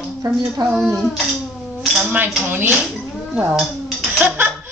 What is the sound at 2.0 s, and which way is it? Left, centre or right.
Cutlery, right.